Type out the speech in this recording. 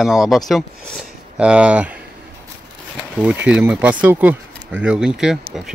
Канал обо всем. Получили мы посылку, легонькая, вообще.